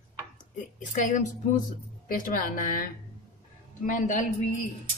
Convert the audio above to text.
इसका एकदम smooth paste बनाना है। तो मैंने दाल भी।